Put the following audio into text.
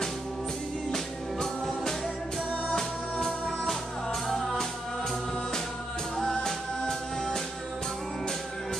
See you fall in love.